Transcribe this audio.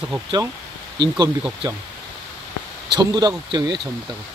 걱정, 인건비 걱정, 전부 다 걱정이에요. 전부 다 걱정.